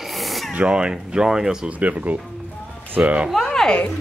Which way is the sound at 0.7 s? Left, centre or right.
Centre.